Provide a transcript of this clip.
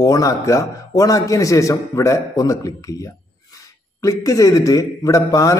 ഓണാക്കുക. ഓണാക്കിയതിന് ശേഷം ഇവിടെ ഒന്ന് ക്ലിക്ക് ചെയ്യുക. ക്ലിക്ക് ചെയ്തിട്ട് ഇവിടെ പാനൽ.